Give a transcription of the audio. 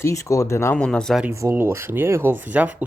Київського «Динамо» Назарій Волошин. Я його взяв у